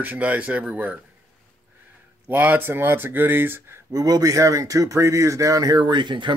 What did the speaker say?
Merchandise everywhere. Lots and lots of goodies. We will be having two previews down here where you can come.